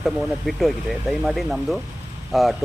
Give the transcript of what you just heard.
ಕುಟುಂಬವನ್ನು ಬಿಟ್ಟು ಹೋಗಿದೆ. ದಯಮಾಡಿ ನಮ್ಮದು.